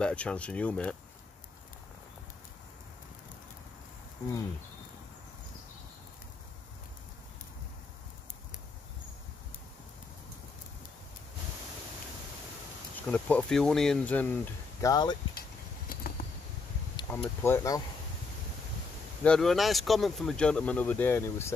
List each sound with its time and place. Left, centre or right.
0.0 s speech: centre
13.0 s speech: centre
15.9 s a sound: left
16.9 s speech: centre
19.2 s speech: centre